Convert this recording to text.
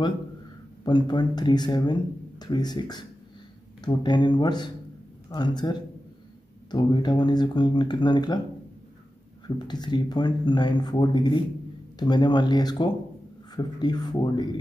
1.3736, तो tan inverse answer. तो beta 1 is equal कितना निकला, 53.94 डिग्री। तो मैंने मान लिया इसको 54 डिग्री।